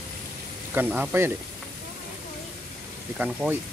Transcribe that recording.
Ikan apa ya, Dek? Ikan koi.